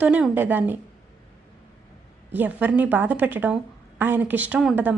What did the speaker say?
ఉండేదాన్ని. ఎవరిని బాధ పెట్టడం ఆయనకిష్టం ఉండదమ్మా.